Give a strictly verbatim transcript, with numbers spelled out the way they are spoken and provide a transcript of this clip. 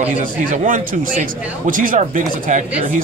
He's a, he's a one two six, which he's our biggest attacker. He's